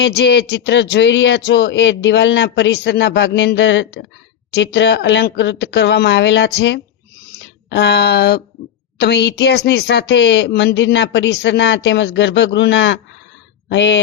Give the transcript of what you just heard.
જે ચિત્ર જોઈ રહ્યા છો એ દિવાલના પરિસરના ભાગની અંદર ચિત્ર અલંકૃત કરવામાં આવેલા છે. તમે ઇતિહાસની સાથે મંદિરના પરિસરના તેમજ ગર્ભગૃહના એ.